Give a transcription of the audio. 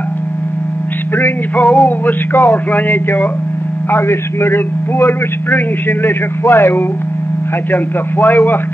spring fo ubhal an sgòrlain aige, agus mura buail thu an spring sin leis a' chlaidheamh, cha dèan do chlaidheamh ach.